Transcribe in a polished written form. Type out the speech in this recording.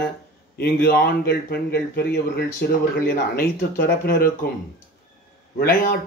இங்கு ஆண்கள், பெண்கள், பெரியவர்கள், சிறுவர்கள் என அனைத்து தரப்பினருக்கும் விளையாட்டு.